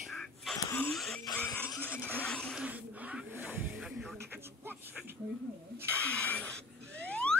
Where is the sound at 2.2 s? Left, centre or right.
Centre.